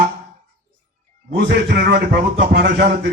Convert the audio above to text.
మూసేసినటువంటి ప్రభుత్వ పాఠశాల.